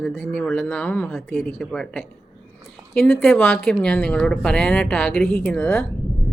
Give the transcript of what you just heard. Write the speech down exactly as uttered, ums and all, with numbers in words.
ധന്യമുള്ള നാമം മഹത്വീകരിക്കപ്പെടട്ടെ. ഇന്നത്തെ വാക്യം ഞാൻ നിങ്ങളോട് പറയാനായിട്ട് ആഗ്രഹിക്കുന്നത്.